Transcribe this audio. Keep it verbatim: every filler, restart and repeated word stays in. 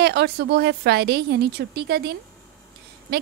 और सुबह है फ्राइडे, यानी छुट्टी का दिन। मैं।